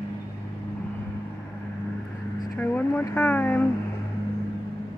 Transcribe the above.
Let's try one more time.